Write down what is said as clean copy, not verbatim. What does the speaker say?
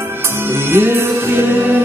Y el